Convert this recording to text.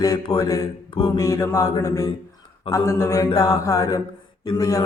പോലെ ഭൂമിയിലുമാകണമേ. അന്നു വേണ്ട ആഹാരം ഇന്ന്.